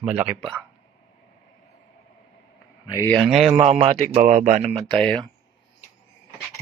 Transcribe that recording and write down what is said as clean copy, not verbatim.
Malaki pa. Ayan, ngayon mga kamatik, bababa naman tayo.